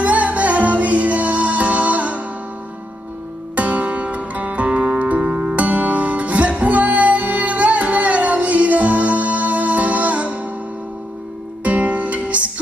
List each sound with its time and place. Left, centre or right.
0.0 s music: right
3.5 s music: right
11.6 s music: right